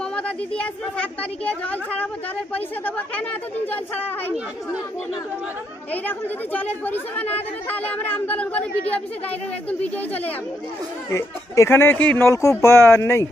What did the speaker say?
মমতা দিদি আসলে 7 তারিখে জল ছাড়াবো, জলের পরিষেবা দেবো। কেন এতদিন জল ছাড়া হয়নি? এইরকম যদি জলের পরিষেবা না দেবে তাহলে আমরা আন্দোলন করে বিডিও অফিসে ডাইরেক্ট একদম বিডিও চলে যাবো। এখানে কি নলকূপ নেই?